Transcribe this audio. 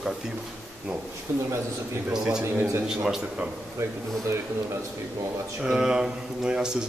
Locativ, nu. Și când urmează să fie promovată inițiativa? Nici nu mă așteptam. Proiectul de hotărâre când urmează să fie promovat? Și când? Noi astăzi